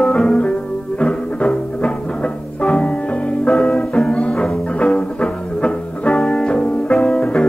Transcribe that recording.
(no speech)